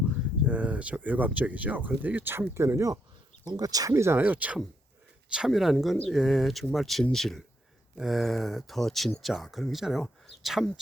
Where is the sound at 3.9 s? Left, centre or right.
Right.